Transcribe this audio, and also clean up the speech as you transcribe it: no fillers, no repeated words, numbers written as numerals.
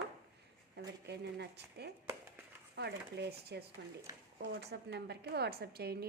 ఎవరికైనా నచ్చితే order place చేసుకోండి. వాట్సాప్ నెంబర్కి వాట్సాప్ చేయండి.